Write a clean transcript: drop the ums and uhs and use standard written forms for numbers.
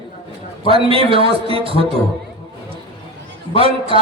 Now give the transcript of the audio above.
पण मी व्यवस्थित होतो. पण.